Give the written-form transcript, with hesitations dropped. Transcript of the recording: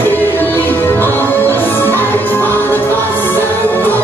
Jullie alles uit, want het was een